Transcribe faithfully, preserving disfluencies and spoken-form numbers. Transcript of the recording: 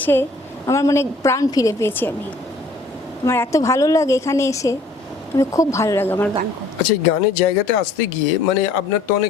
এসে আমার মানে প্রাণ ফিরে পেয়েছি আমি। আমার এত ভালো লাগে এখানে এসে, আমি খুব ভালো লাগে আমার গান করতে। আচ্ছা, এই গানের জায়গাতে আসতে গিয়ে মানে আপনার তো অনেক।